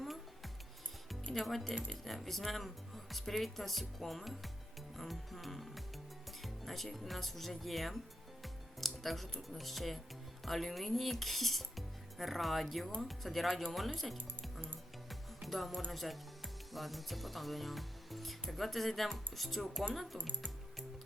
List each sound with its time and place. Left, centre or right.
0.0 s music: centre
1.3 s speech: centre
4.9 s music: centre
6.4 s speech: centre
8.4 s music: centre
9.5 s speech: centre
13.5 s speech: centre
13.7 s speech: centre
15.1 s music: centre
15.9 s speech: centre